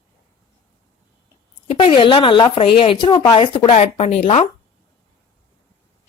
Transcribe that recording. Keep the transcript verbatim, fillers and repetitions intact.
இப்போ இது எல்லாம் நல்லா ஃப்ரை ஆயிடுச்சு. நம்ம பாயசத்து கூட ஆட் பண்ணிடலாம்.